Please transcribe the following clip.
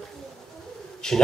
Ci.